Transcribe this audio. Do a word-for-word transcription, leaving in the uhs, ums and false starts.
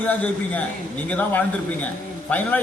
தான் ஜெயிப்பீங்க, நீங்க தான் வாழ்ந்திருப்பீங்க. ஃபைனலா.